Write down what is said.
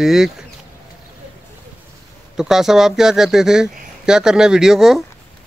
ठीक। तो का साहब आप क्या कहते थे, क्या करना है वीडियो को?